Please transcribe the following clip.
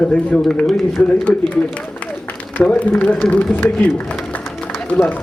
Каденція Володимир, вийдіть швиденько тільки. Давайте від наших випускників. Будь ласка.